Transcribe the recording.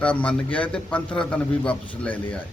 من گیا تے پنتھ رتن وی واپس لے لیا ہے۔